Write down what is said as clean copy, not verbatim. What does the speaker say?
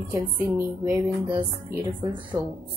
You can see me wearing those beautiful clothes.